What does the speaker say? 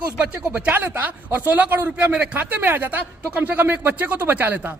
उस बच्चे को बचा लेता और 16 करोड़ रुपया मेरे खाते में आ जाता तो कम से कम एक बच्चे को तो बचा लेता।